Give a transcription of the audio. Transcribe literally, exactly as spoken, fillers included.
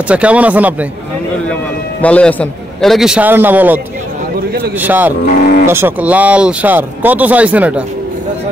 আচ্ছা, কেমন আছেন আপনি? ভালোই আছেন। এটা কি ষাঁড় না বলদ? ষাঁড়। দর্শক, লাল ষাঁড়। কত চাইছেন এটা?